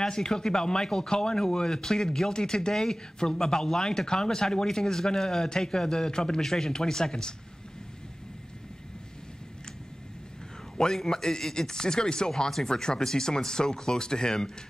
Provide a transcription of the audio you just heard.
Ask you quickly about Michael Cohen, who pleaded guilty today for about lying to Congress. What do you think is going to take the Trump administration? 20 seconds. Well, I think it's going to be so haunting for Trump to see someone so close to him